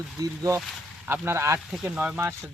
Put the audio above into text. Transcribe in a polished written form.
দীর্ঘ আপনার 8 থেকে 9 মাস।